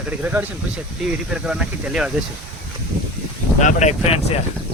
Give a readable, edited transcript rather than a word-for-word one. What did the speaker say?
ઘડીક રગાડશું ને પછી ટીવી રિપેર કરવા નાખી ત્યાં લેવા જશું. તો આપણે એક ફ્રેન્ડ છે.